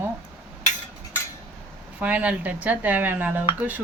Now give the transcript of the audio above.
Final டச்சாக தேவையான அளவுக்கு.